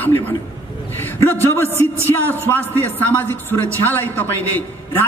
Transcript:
हामीले भन्यौँ। र जब शिक्षा, स्वास्थ्य, सामाजिक सुरक्षालाई तपाईँले।